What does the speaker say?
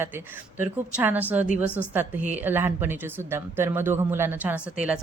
जाते. तर खूप छान असं दिवस असतात हे लहानपणीचे सुद्धा. तर मग दोघं मुलांना छान असं तेलाचा.